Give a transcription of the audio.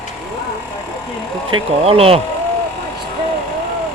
Lub tsheb 12 log.